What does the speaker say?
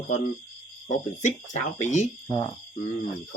ก่อน เขาเป็น 10 20 ปี เขา